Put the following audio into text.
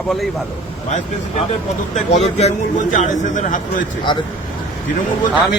বলেই ভালো। ভাইস প্রেসিডেন্টের পদত্যাগ নিয়ে তৃণমূল বলছে আরএসএস এর হাত রয়েছে। আর তৃণমূল বলছে। আমি।